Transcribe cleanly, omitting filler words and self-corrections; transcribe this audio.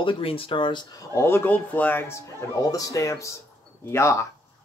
The green stars, all the gold flags, and all the stamps. Yeah.